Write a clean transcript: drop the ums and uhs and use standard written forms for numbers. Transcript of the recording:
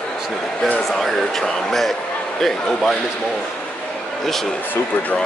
This nigga Dez out here trying to mac. There ain't nobody in this mall. This shit is super dry.